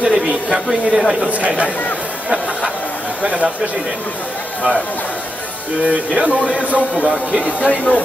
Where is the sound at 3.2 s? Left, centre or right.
Right.